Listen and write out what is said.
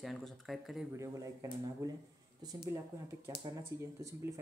Channel को subscribe करें, video को लाइक करना ना भूलें। तो सिंपली आपको यहाँ पे क्या करना चाहिए, तो सिंपली।